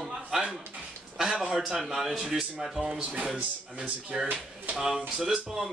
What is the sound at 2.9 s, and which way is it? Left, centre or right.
Speech, right.